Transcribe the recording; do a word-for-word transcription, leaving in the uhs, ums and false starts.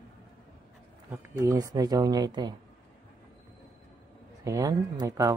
Nakinis na daw niya ito eh. So, ayan, may power.